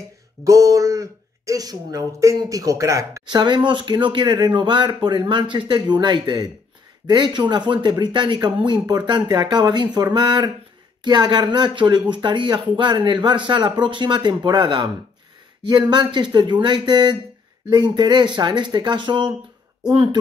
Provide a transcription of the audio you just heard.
Gol, es un auténtico crack. Sabemos que no quiere renovar por el Manchester United. De hecho, una fuente británica muy importante acaba de informar que a Garnacho le gustaría jugar en el Barça la próxima temporada. Y el Manchester United le interesa, en este caso, un